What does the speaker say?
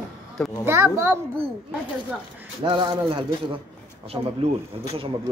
ده بامبو. لا لا، أنا اللي هلبسه ده عشان مبلول، هلبسه عشان مبلول.